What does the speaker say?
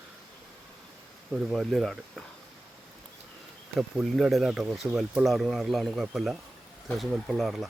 ഒരു വലിയൊരാട്. ഒക്കെ പുല്ലിന്റെ ഇടയിലാട്ടോ. കുറച്ച് വലിപ്പമുള്ള ആടുകളാണ്, കുഴപ്പമില്ല, അത്യാവശ്യം വലിപ്പമുള്ള ആടുകളാണ്.